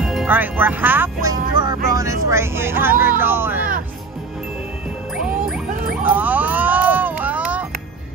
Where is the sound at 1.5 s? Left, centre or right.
Centre.